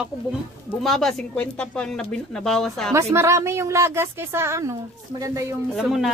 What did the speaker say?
Ako bumaba, 50 pang nabawas sa akin. Mas marami yung lagas kaysa ano. Maganda yung Alam mo na.